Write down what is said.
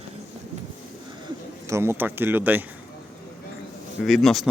Тому так і людей відносно.